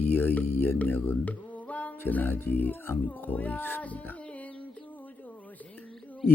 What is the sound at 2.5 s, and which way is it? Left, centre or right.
Speech, left.